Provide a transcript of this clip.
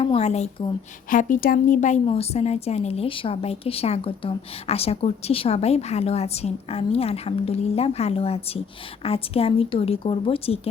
আসসালামু আলাইকুম। Happy tummy by Mohsena চ্যানেলে সবাইকে স্বাগতম। আশা করছি সবাই ভালো আছেন। আমি আলহামদুলিল্লাহ ভালো আছি। আজকে আমি তৈরি করব চিকেন।